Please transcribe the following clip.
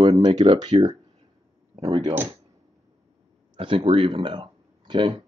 Go ahead and make it up here. There we go. I think we're even now. Okay.